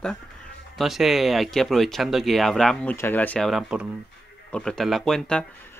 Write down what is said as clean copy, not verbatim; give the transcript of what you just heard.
Entonces aquí aprovechando que Abraham, muchas gracias Abraham por prestar la cuenta.